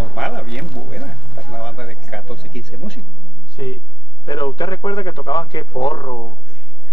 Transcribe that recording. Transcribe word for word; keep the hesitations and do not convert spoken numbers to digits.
Formada, bien buena, una banda de catorce, quince músicos. Sí, pero usted recuerda que tocaban qué, porro.